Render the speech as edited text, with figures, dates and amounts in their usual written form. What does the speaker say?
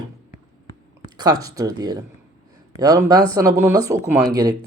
Kaçtır diyelim. Yavrum, ben sana bunu nasıl okuman gerek?